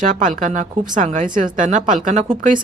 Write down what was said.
ज्या पालकांना खूप सांगायचे, त्यांना पालकांना खूप काही.